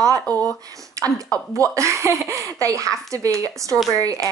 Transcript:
Or what they have to be strawberry.